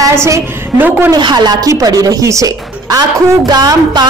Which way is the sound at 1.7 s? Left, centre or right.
Right.